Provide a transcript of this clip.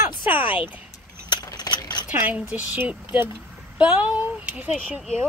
Outside. Time to shoot the bow. You say shoot you?